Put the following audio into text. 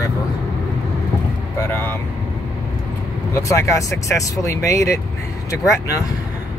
River. But looks like I successfully made it to Gretna.